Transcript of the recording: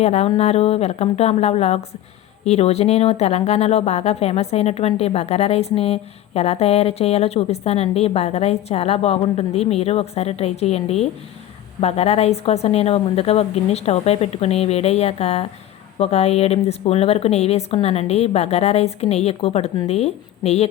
ఎలా ఉన్నారు? Welcome to Amala vlogs. ఈరోజు నేను తెలంగాణలో బాగా ఫేమస్ అయినటువంటి బగారా రైస్ని ఎలా తయారు చేయాలో చూపిస్తానండి. బగారా రైస్ చాలా బాగుంటుంది, మీరు ఒకసారి ట్రై చేయండి. బగారా రైస్ కోసం నేను ముందుగా ఒక గిన్నె స్టవ్ పై పెట్టుకుని వేడయ్యాక ఒక 7-8 స్పూన్ల వరకు నెయ్యి వేసుకున్నానండి. బగారా రైస్కి నెయ్యి ఎక్కువ పడుతుంది. నెయ్యి.